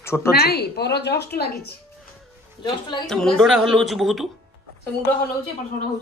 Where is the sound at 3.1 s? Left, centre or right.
Centre.